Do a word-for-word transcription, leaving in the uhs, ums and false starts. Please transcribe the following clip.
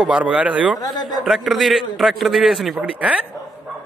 बाहर भगा रहा था यो। ट्रैक्टर दी ट्रैक्टर दी रेस नहीं पकड़ी है।